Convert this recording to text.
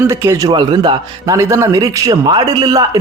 ಕೇಜ್ರಿವಾಲ್ರಿಂದ ನಾನು ಇದನ್ನ ನಿರೀಕ್ಷೆ ಮಾಡಿರಲಿಲ್ಲ.